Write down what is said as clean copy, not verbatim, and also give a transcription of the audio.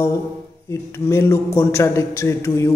It may look contradictory to you.